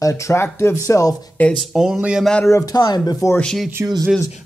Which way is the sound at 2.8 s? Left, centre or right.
Left.